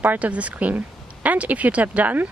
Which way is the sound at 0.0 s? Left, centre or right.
Right.